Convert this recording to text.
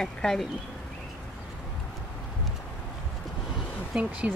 Crybaby. I think she's